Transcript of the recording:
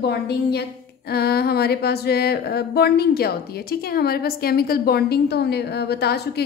Bonding या हमारे पास जो है बॉन्डिंग क्या होती है, ठीक है। हमारे पास केमिकल बॉन्डिंग तो हमने बता चुके।